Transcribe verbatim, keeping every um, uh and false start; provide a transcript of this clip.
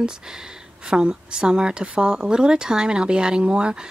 From summer to fall, a little at a time, and I'll be adding more.